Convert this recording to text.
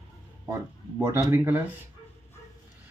और bottle green colour.